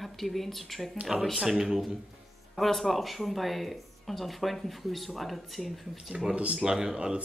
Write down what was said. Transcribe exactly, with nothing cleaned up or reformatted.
Habe, die Wehen zu tracken. Aber ich Alle zehn hab, Minuten. Aber das war auch schon bei unseren Freunden früh so alle zehn, fünfzehn Minuten. Du hattest lange alle.